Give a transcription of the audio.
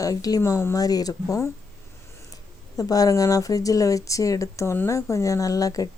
இட்லி மாவு மாதிரி இருக்கும். இது பாருங்கள், நான் ஃப்ரிட்ஜில் வச்சு எடுத்தோன்னே கொஞ்சம் நல்லா.